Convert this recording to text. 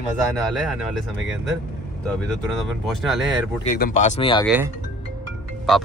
मज़ा आने वाला है आने वाले समय के अंदर। तो अभी तो तुरंत अपन पहुंचने वाले हैं, एयरपोर्ट के एकदम पास में ही आ गए हैं। पापा।